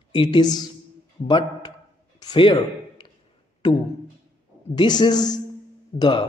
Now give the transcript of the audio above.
It is but fair to. This is the.